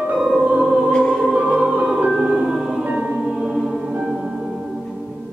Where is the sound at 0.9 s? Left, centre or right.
Centre.